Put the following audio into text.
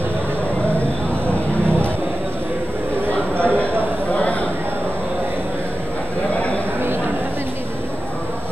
Wait ఉంటుందండి ఇది.